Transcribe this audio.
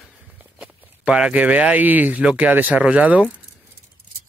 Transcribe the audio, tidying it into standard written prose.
Para que veáis lo que ha desarrollado.